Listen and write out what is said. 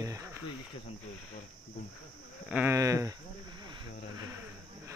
ए।